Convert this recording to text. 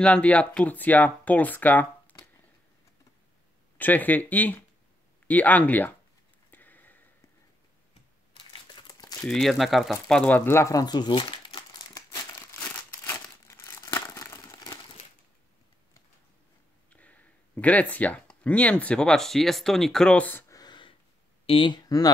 Finlandia, Turcja, Polska, Czechy i Anglia. Czyli jedna karta wpadła dla Francuzów. Grecja, Niemcy, popatrzcie, jest Toni Kroos i na